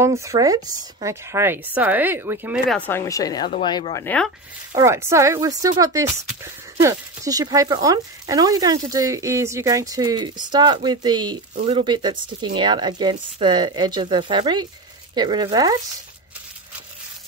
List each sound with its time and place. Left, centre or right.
0.0 s speech: centre
4.7 s speech: centre